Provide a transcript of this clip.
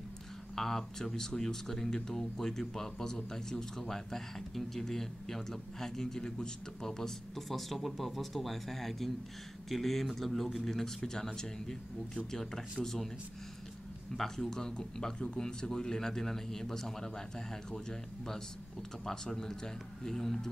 आप जब इसको यूज़ करेंगे तो कोई भी पर्पस होता है कि उसका वाईफाई हैकिंग के लिए या मतलब हैकिंग के लिए कुछ पर्पस, तो first of all purpose तो वाईफाई हैकिंग के लिए मतलब लोग लिनक्स पे जाना चाहेंगे वो, क्योंकि अट्रैक्टिव जोन है। बाकियों को उनसे कोई लेना देना नहीं है, बस हमारा वाईफाई हैक हो जाए, बस उसका पासवर्ड मिल जाए, यही उनकी।